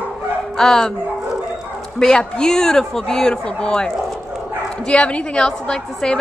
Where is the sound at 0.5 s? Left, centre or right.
Centre.